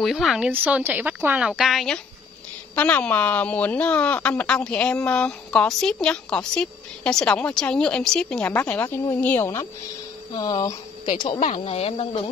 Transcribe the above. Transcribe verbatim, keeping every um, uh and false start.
Núi Hoàng Liên Sơn chạy vắt qua Lào Cai nhá. Bác nào mà muốn ăn mật ong thì em có ship nhá, có ship. Em sẽ đóng vào chai nhựa em ship về nhà bác này, bác ấy nuôi nhiều lắm. Ờ, cái chỗ bản này em đang đứng.